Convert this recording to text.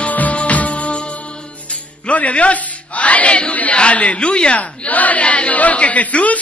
Gloria a Dios. Aleluya. Aleluya. Gloria a Dios. Porque Jesús.